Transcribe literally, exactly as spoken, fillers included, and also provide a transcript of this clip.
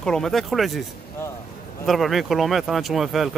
كيلومتر ياك خويا العزيز؟ آه. أربعمية كيلومتر. أنتم فيها.